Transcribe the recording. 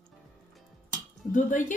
Додаємо.